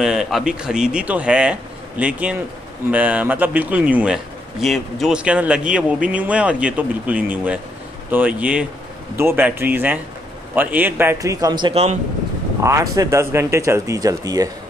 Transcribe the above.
अभी ख़रीदी तो है लेकिन मतलब बिल्कुल न्यू है। ये जो उसके अंदर लगी है वो भी न्यू है और ये तो बिल्कुल ही न्यू है। तो ये दो बैटरीज़ हैं और एक बैटरी कम से कम 8 से 10 घंटे चलती ही चलती है।